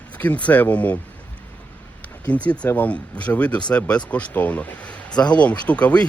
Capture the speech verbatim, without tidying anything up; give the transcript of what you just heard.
В кінцевому кінці це вам вже вийде все безкоштовно. Загалом штука вигідна.